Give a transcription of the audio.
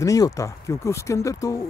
नहीं होता, क्योंकि उसके अंदर तो।